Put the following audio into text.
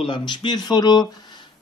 Kullanmış bir soru.